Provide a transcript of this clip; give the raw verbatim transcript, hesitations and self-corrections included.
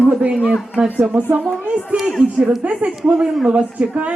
Годині на цьому самому місці, і через десять хвилин ми вас чекаємо.